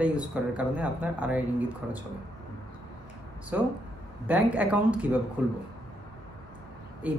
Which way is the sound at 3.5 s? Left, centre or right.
Centre.